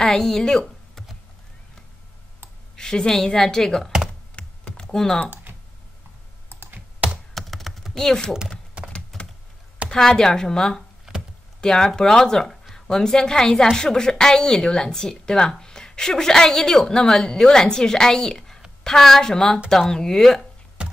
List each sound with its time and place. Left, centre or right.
0.0 s a woman's voice: centre
2.7 s a woman's voice: centre
4.4 s computer keyboard: centre
6.5 s computer keyboard: right
7.3 s typing: centre
7.9 s speech: centre
8.9 s typing: left
9.8 s a woman's voice: centre
20.8 s computer keyboard: centre